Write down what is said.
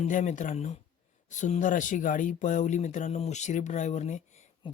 मित्रांनो, सुंदर अशी गाडी पळवली मित्रांनो मुश्रीफ ड्रायव्हरने.